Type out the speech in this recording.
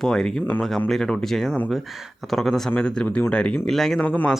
എളുപ്പമായിരിക്കും. നമ്മൾ കംപ്ലീറ്റ് ആയിട്ട് ഒട്ടിച്ച് കഴിഞ്ഞാൽ നമുക്ക് തുറക്കുന്ന സമയത്ത് ഇത്തിരി ബുദ്ധിമുട്ടായിരിക്കും. ഇല്ലെങ്കിൽ നമുക്ക്.